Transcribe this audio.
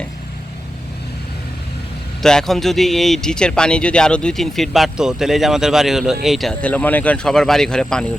তো এখন যদি এই ডিচের পানি যদি আরও 2-3 ফিট বাড়তো, তাহলে এই যে আমাদের বাড়ি হলো এইটা, তাহলে মনে করেন সবার বাড়ি ঘরে পানি।